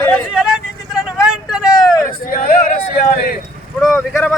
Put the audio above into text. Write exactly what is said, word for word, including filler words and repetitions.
నిందితులను వెంటనే. ఇప్పుడు వికారాబాద్.